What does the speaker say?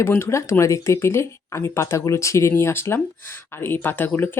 বন্ধুরা, তোমরা দেখতে পেলে আমি পাতাগুলো ছিঁড়ে নিয়ে আসলাম, আর এই পাতাগুলোকে।